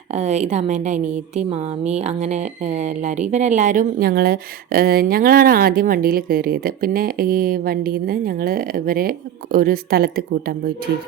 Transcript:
ഇത് അമ്മേന്റെ അനിയത്തി, മാമി, അങ്ങനെ എല്ലാവരും. ഇവരെല്ലാവരും ഞങ്ങളാണ് ആദ്യം വണ്ടിയിൽ കയറിയത്. പിന്നെ ഈ വണ്ടിയിൽ നിന്ന് ഞങ്ങൾ ഇവരെ ഒരു സ്ഥലത്ത് കൂട്ടാൻ പോയിട്ട്.